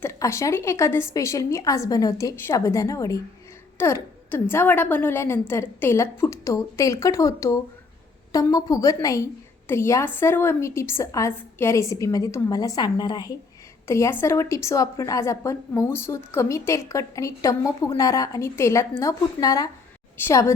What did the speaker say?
तर आषाढी एकादश स्पेशल मी आज बनवते साबुदाणा वडे. तर तुमचा वडा बनवल्यानंतर तेलात फुटतो, तेलकट होतो, टम्म फुगत नाही. तर या सर्व मी टिप्स आज या रेसिपीमध्ये तुम्हाला सांगणार आहे. तर या सर्व टिप्स वापरून आज आपण मऊसूत, कमी तेलकट आणि टम्म फुगणारा आणि तेलात न फुटणारा साबुदाणा.